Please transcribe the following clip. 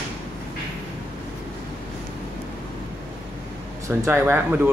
สนใจแวะมาดู